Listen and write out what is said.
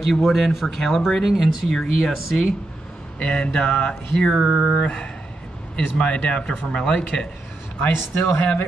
You would in for calibrating into your ESC. And here is my adapter for my light kit. I still have it.